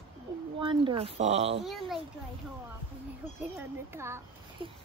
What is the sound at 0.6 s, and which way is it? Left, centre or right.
Speech, centre.